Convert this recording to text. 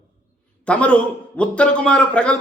తమరు ఉత్తర కుమార ప్రగల్భ.